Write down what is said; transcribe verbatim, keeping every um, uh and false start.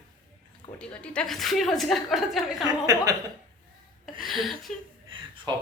কোটি কোটি টাকা তুমি রোজগার করো যে আমি কামাবো। সব।